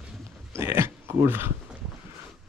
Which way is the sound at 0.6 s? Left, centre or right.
Right.